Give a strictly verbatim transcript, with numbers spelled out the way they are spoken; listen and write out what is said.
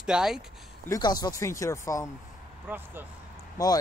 Dijk. Lucas, wat vind je ervan? Prachtig. Mooi.